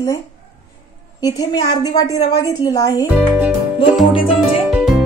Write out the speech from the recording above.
इथे मी अर्धी वाटी रवा घेतलेला आहे, 2 मोठे चमचे.